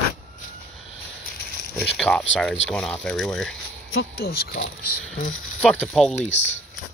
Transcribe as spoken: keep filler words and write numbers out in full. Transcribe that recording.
There's cop sirens going off everywhere. Fuck those cops. Huh? Fuck the police.